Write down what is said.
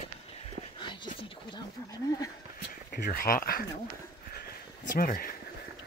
I just need to cool down for a minute. Because you're hot? No. What's the matter?